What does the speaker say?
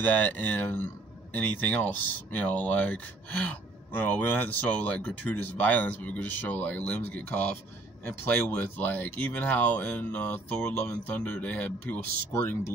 That in anything else, you know, like, well, we don't have to show like gratuitous violence, but we could just show like limbs get cut off and play with, like, even how in Thor: Love and Thunder they had people squirting